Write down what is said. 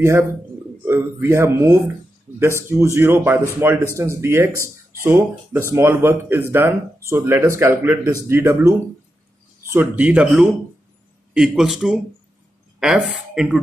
We have moved this Q0 by the small distance dx, so the small work is done. So let us calculate this dW. So dW equals to F into